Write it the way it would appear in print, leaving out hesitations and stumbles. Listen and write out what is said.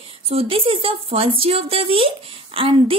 So this is the first day of the week and this